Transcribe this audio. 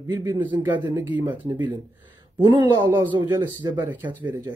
Bir-birinizin qədrini, qiymətini bilin. Bununla Allah Azze və Cəllə sizə bərəkət verəcək.